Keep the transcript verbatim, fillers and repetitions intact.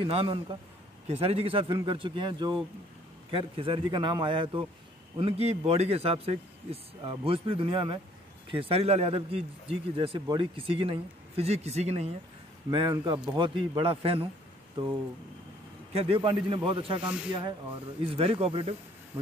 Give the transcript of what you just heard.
नाम है उनका। खेसारी जी के साथ फिल्म कर चुके हैं, जो खैर खेसारी जी का नाम आया है तो उनकी बॉडी के हिसाब से इस भोजपुरी दुनिया में खेसारी लाल यादव की जी की जैसे बॉडी किसी की नहीं है, फिजिक किसी की नहीं है। मैं उनका बहुत ही बड़ा फ़ैन हूँ। तो खैर देव पांडे जी ने बहुत अच्छा काम किया है और is very cooperative.